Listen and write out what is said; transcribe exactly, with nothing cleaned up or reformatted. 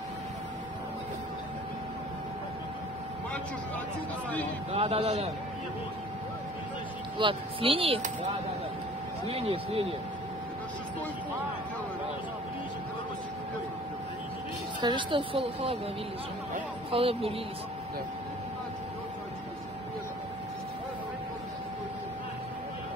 Матч уже отсюда с линии. Да, да, да, да. Влад, с линии? Да, да, да. С линии, с линии. Это шестой фол делает. Скажи, что фол, фолы обновились же. Фолы обнулились. Да.